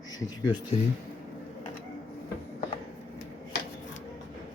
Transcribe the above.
Şu şekilde göstereyim.